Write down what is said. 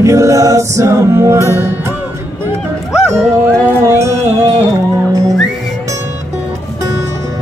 You love someone. Oh.